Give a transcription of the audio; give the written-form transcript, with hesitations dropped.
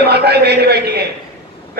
माताएं बहनें बैठी हैं।